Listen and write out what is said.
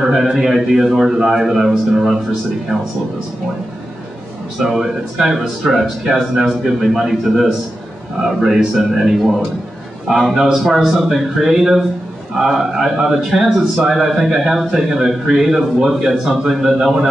Had any idea, nor did I, that I was going to run for city council at this point. So it's kind of a stretch. Kasdan hasn't given me money to this race, and he won't. Now, as far as something creative, on the transit side, I think I have taken a creative look at something that no one